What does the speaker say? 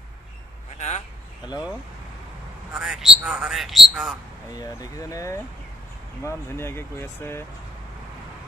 Hello', এয়া দেখিছেনে, ইমান ধুনীয়াকৈ কৈ আছে।